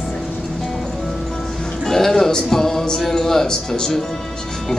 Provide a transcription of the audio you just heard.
Let us pause in life's pleasures.